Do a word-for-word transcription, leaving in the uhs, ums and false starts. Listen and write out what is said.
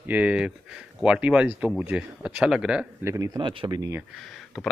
ये quality wise तो मुझे अच्छा लग रहा है, लेकिन इतना अच्छा भी नहीं है। तो।